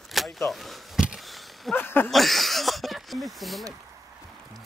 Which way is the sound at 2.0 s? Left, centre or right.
Centre.